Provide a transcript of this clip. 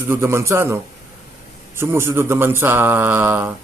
Sumusunod naman sa ano, sumusunod naman sa